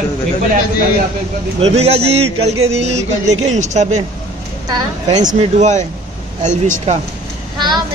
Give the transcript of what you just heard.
बबीका जी, कल के रील कुछ देखे इंस्टा पे? हाँ। फैंस मीट हुआ है एलविश का। हाँ।